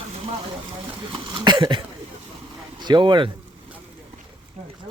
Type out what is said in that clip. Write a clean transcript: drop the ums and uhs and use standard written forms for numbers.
Shower.